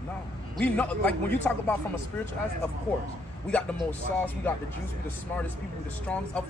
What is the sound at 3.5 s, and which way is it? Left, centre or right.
Speech, centre.